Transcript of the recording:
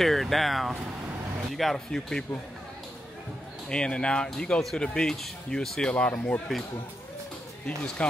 Tear it down. You got a few people in and out. You go to the beach, you'll see a lot of more people. You just come.